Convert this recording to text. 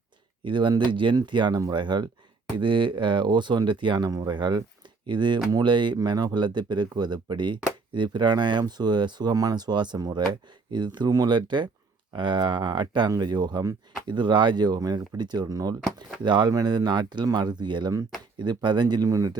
இது வந்து ஜென் தியான முறைகள். இது ஓசோன்ற தியான முறைகள். இது மூளை மனோபலத்தை பெருக்குவது எப்படி. இது பிராணாயாமம் சுகமான சுவாச முறை. இது திருமூலற்ற அட்டாங்க யோகம். இது ராஜயோகம், எனக்கு பிடிச்ச ஒரு நூல். இது ஆழ்மனதின் ஆற்றலும் அறிவியலும். இது பதஞ்சலி முன்னிட்டு.